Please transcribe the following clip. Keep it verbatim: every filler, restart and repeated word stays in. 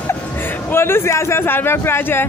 Wonu si asɛ sa bɛ kura kyɛ.